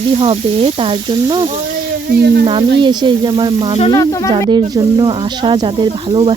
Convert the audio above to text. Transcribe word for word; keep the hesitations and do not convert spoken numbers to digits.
হবে, তার জন্য মামি এসে, এই যে আমার মামি, যাদের জন্য আসা, যাদের ভালোবাসা।